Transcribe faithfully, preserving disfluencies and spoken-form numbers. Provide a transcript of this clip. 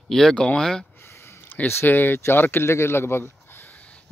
ये गांव है, इससे चार किले के लगभग।